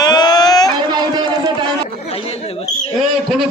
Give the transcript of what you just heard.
Time out হয়ে গেছে, time. কোনো।